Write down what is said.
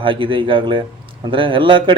ಆಗಿದೆ ಈಗಾಗಲೇ. ಅಂದರೆ ಎಲ್ಲ ಕಡೆ.